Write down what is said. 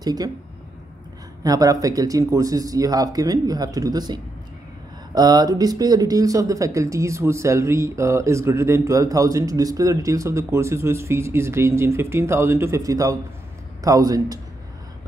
ठीक है, यहाँ पर आप faculty and courses you have given, you have to do the same. To display the details of the faculties whose salary is greater than 12,000, to display the details of the courses whose fees is range in 15,000 to 50,000.